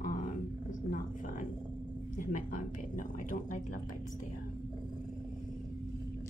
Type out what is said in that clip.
Arm is not fun. And my armpit, no, I don't like love bites there.